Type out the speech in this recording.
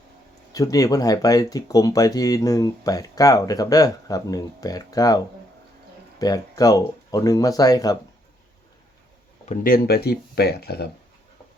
ชุดนี้เพิ่นให้ไปที่กลมไปที่189นะครับเด้อครับ189 89เอา1มาใส่ครับ เพิ่นเด่นไปที่8แล้วครับ